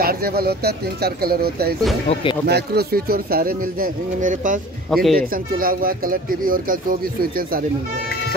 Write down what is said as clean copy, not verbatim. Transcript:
Chargeable होता है, 3-4 colour होता है इसमें। Okay. Micro switch और सारे मिल जाएंगे मेरे पास। इंडक्शन चूल्हा हुआ, कलर टीवी और का जो भी स्विच है सारे मिल जाएंगे।